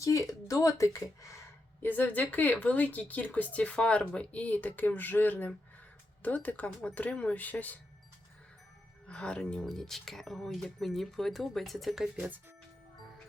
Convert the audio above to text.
Дотики. І завдяки великій кількості фарби і таким жирним дотикам отримую щось гарнюнічке. Ой, як мені подобається, це капець.